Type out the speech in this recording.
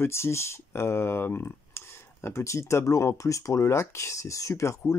Un petit tableau en plus pour le lac, c'est super cool.